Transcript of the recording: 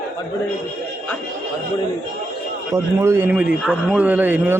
13 8, 13,800.